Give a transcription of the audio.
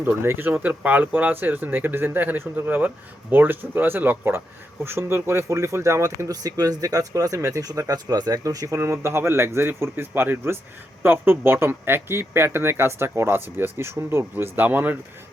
সুন্দর নেকে চমৎকার পার্ল করা আছে। এর হচ্ছে নেকের ডিজাইনটা, এখানে সুন্দর করে আবার বোল্ড স্টোন করা আছে, লক করা। খুব সুন্দর করে ফুললি ফুল জামাতে কিন্তু সিকোয়েন্স দিয়ে কাজ করা আছে, ম্যাচিং সুতার কাজ করা আছে। একদম শিফনের মধ্যে হবে, luxury four piece party dress, top to bottom একই প্যাটার্নের কাজটা করা আছে। ভিউয়ার্স, কি সুন্দর ড্রেস, দামানের।